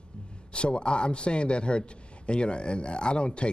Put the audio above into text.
So I'm saying that her, and you know, and I don't take